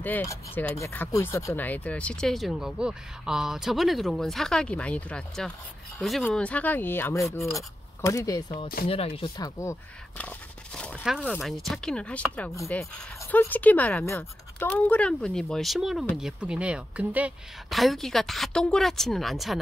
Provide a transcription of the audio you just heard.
제가 이제 갖고 있었던 아이들 식재해 주는 거고, 저번에 들어온 건 사각이 많이 들어왔죠. 요즘은 사각이 아무래도 거리대에서 진열하기 좋다고 사각을 많이 찾기는 하시더라고요. 근데 솔직히 말하면 동그란 분이 뭘 심어놓으면 예쁘긴 해요. 근데 다육이가 다 동그랗지는 않잖아요.